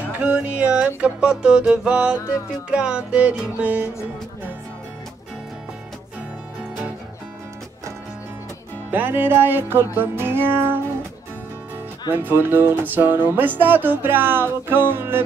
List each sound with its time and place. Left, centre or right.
0.2 s music: centre
8.9 s music: right
12.1 s music: right